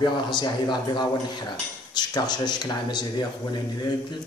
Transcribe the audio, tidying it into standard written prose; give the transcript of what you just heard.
Ad xas iɛhid Ṛebbi d arwa n leḥram. Tcekkareɣ-c cek, nɛam a sidi, x wanani.